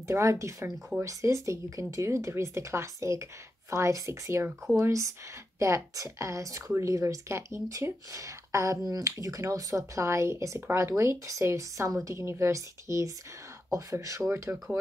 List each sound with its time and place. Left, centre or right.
0.1 s speech: right
14.3 s speech: right